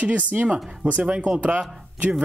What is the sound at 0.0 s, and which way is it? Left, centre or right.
Speech, right.